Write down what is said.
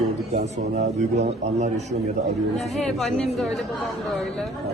Gördükten sonra duygulu anlar yaşıyorum ya da arıyor musunuz? Ya hep annem de öyle, babam da öyle.